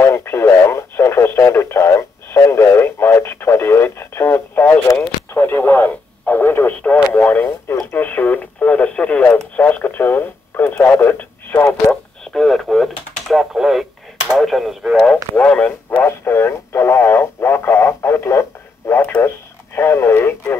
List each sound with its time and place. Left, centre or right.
0.0 s radio: left
12.3 s radio: centre
15.4 s radio: centre
16.0 s radio: left